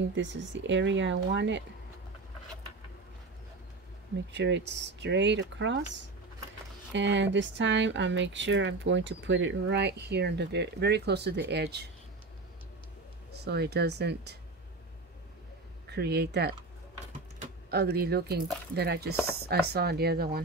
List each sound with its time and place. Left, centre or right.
0.1 s speech: right
4.3 s speech: right
13.4 s speech: right
15.9 s speech: right
17.6 s speech: right